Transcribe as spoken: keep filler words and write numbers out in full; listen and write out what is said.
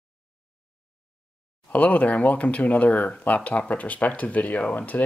Hello there and welcome to another laptop retrospective video, and today